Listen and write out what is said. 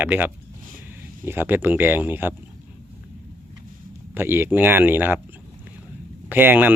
บเลยครับ นี่ครับเพชรเพิงแดงนี่ครับ พระเอกในงานนี้นะครับ แพงน้ำ